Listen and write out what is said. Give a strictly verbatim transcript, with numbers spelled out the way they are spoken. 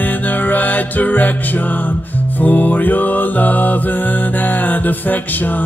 In the right direction for your loving and affection.